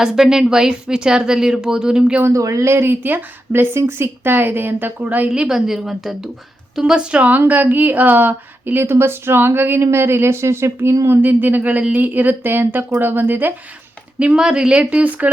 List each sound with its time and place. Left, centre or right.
0.0 s speech: centre
2.2 s a woman's voice: right
5.3 s a woman's voice: centre; by 10.9 s right
11.1 s a woman's voice: right
14.2 s speech: centre